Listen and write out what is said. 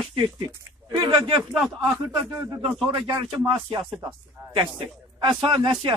Getdi. Bir də deputat axırda 4 ildən sonra gəlir ki, mənə siyasi dəstək. Əsa nə siyasi?